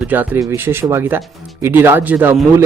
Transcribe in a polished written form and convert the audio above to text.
ಜಾತ್ರೆ ವಿಶೇಷವಾಗಿದೆ. ಇಡೀ ರಾಜ್ಯದ ಮೂಲೆ.